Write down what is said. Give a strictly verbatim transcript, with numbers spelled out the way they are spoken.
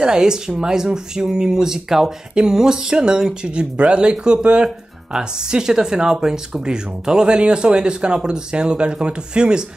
Será este mais um filme musical emocionante de Bradley Cooper? Assiste até o final pra gente descobrir junto. Alô, velhinho, eu sou o Anderson, canal Produzindo, lugar onde eu comento filmes,